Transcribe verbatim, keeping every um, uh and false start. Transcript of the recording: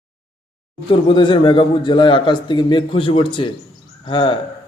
উত্তরপ্রদেশের মেঘাপুর জেলায় আকাশ থেকে মেঘ খসে পড়ছে। হ্যাঁ।